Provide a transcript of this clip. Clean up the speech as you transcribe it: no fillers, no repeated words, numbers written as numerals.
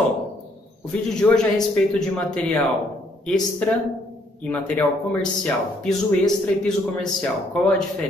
Bom, o vídeo de hoje é a respeito de material extra e material comercial, piso extra e piso comercial. Qual a diferença?